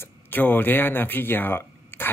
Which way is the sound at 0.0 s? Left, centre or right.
Left.